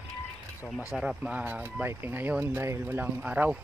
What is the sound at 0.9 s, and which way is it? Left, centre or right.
Speech, centre.